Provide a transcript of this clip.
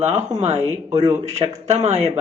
അള്ളാഹുമായി ഒരു ശക്തമായ